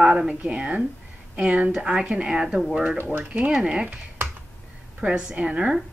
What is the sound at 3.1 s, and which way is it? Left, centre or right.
Speech, right.